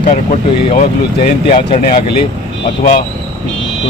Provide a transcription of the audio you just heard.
ಕೊಟ್ಟು ಯಾವಾಗಲೂ ಜಯಂತಿ ಆಚರಣೆ ಆಗಲಿ ಅಥವಾ.